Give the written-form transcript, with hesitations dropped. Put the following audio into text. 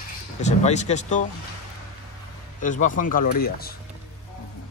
Que sepáis que esto es bajo en calorías.